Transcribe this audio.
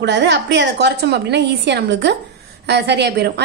கூடாது. அப்படி அதை குறைச்சோம் அப்படின்னா ஈஸியாக நம்மளுக்கு சரியாக போயிடும்.